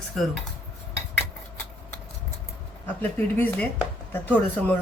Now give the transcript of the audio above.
करू. आपलं पीठ भिजले तर थोडंसं मळून.